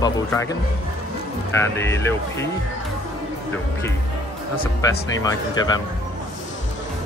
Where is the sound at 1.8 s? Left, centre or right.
Centre.